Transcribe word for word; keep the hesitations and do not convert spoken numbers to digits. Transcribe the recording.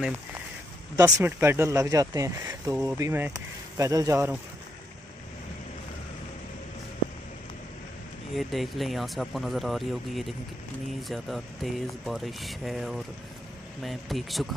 दस मिनट पैदल लग जाते हैं, तो अभी मैं पैदल जा रहा हूँ। ये देख लें, यहाँ से आपको नज़र आ रही होगी, ये देखें कितनी ज़्यादा तेज़ बारिश है और मैं भीग चुका।